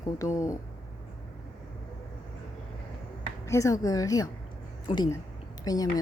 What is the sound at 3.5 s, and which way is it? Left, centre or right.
A woman's voice, centre.